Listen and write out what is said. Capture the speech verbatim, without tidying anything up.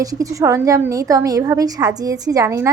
বেশি কিছু সরঞ্জাম নেই, তো আমি এভাবেই সাজিয়েছি, জানি না।